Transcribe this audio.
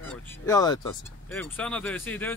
Повече. Я дай това си. Его, сега на 99.